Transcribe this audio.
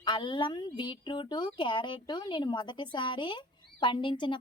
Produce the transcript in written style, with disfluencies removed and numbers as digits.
అల్లం, beetroot, carrot నేను మొదటిసారి పండించిన.